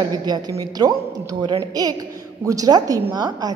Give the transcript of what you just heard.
વિદ્યાર્થી મિત્રો, ધોરણ 1 ગુજરાતીમાં.